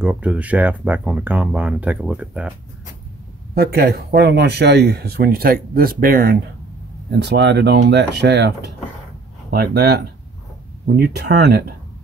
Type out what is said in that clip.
Go up to the shaft back on the combine and take a look at that. Okay, what I'm going to show you is when you take this bearing and slide it on that shaft like that, when you turn it,